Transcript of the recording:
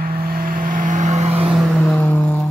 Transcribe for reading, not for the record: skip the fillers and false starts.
(no speech)